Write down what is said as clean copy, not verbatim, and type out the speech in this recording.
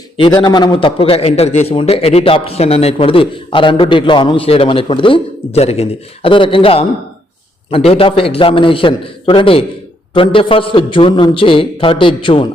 ఏదైనా మనము తప్పుగా ఎంటర్ చేసి ఉంటే ఎడిట్ ఆప్షన్ అనేటువంటిది ఆ రెండు డేట్లో అనౌన్స్ చేయడం అనేటువంటిది జరిగింది. అదే రకంగా date of examination చూడండి, 21 జూన్ నుంచి 30 జూన్.